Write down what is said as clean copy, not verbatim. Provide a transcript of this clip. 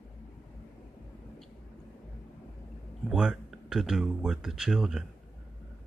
What to do with the children?